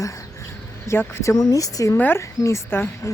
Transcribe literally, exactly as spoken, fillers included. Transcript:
Як в цьому місті мер міста.